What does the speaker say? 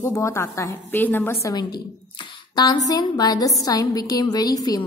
को बहुत आता है। Page number 17। Tansen by this time became very famous.